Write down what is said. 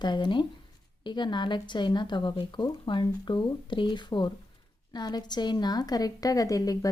ಇದ್ದೀನಿ. ಈಗ 4 ಚೈನ ತಗೋಬೇಕು. 1 2 3 4 4 ಚೈನ್ನ ಕರೆಕ್ಟಾಗಿ ಅದು ಎಲ್ಲಿಗೆ.